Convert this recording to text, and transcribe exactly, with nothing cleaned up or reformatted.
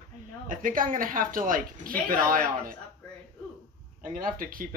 I know. I think I'm gonna have to, like, keep an eye on it. Upgrade. Ooh. I'm gonna have to keep